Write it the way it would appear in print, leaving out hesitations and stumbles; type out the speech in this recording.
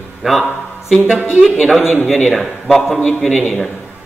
ເນາະ. ສິ່ງທຳອິດນີ້ລາວຍິ້ມຢູ່ນີ້ນະ ບລັອກທຳອິດຢູ່ໃນນີ້ນະ.